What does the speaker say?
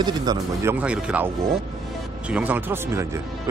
해드린다는 거. 이제 영상이 이렇게 나오고 지금 영상을 틀었습니다. 이제.